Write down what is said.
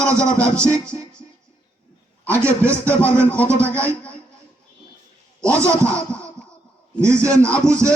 যারা ব্যবসায়িক আগে বেচতে পারবেন কত টাকায়, অযথা নিজে না বুঝে।